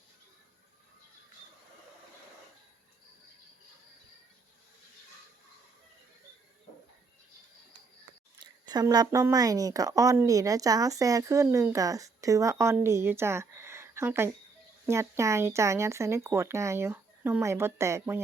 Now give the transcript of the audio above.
สำหรับหน่อไม้นี่ก็อ่อนดีเด้อจ้า เราแช่คืนหนึ่งก็ถือว่าอ่อนดีอยู่จ้า เราก็ยัดง่ายอยู่จ้า ยัดใส่ในกวดง่ายอยู่ หน่อไม้บ่แตกบ่หยัง